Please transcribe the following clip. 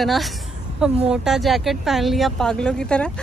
इतना मोटा जैकेट पहन लिया पागलों की तरह।